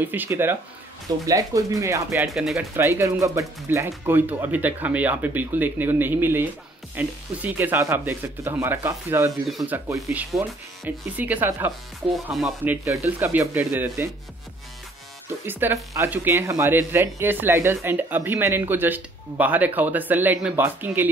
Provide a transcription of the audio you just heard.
Fish की तरह। तो ब्लैक कोई भी मैं यहाँ पे ऐड करने का ट्राई करूँगा, बट ब्लैक कोई तो अभी तक हमें यहाँ पे बिल्कुल देखने को नहीं मिली है। एंड उसी के साथ आप देख सकते हो तो हमारा काफ़ी ज़्यादा ब्यूटीफुल सा कोई fish pond. And इसी के साथ आपको हम अपने टर्टल्स का भी अपडेट दे देते हैं। तो इस तरफ आ चुके हैं हमारे red air sliders and अभी मैंने इनको जस्ट बाहर रखा हुआ था सनलाइट में बास्किंग के लिए।